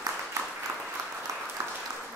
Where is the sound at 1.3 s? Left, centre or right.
Right.